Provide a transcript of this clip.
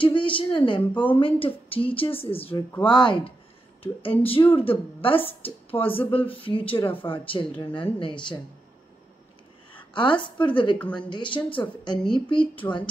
Motivation and empowerment of teachers is required to ensure the best possible future of our children and nation. As per the recommendations of NEP 20.